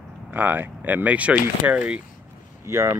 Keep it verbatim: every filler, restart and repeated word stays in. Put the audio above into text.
All right, and make sure you carry your